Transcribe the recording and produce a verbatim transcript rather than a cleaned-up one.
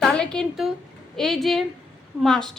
তাহলে কিন্তু এই যে মাছটা।